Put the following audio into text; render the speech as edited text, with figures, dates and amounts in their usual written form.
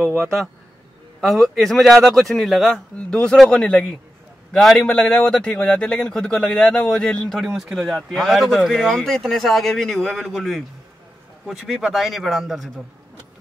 हुआ था। अब इसमें ज़्यादा कुछ नहीं लगा, दूसरों को नहीं लगी। गाड़ी में लग जाए वो तो ठीक हो जाती है, लेकिन खुद को लग जाए ना वो झेलनी थोड़ी मुश्किल हो जाती है। गाड़ी तो कुछ भी नहीं, हम तो इतने से आगे भी नहीं हुए बिल्कुल भी, कुछ भी पता ही नहीं पड़ा अंदर से तो।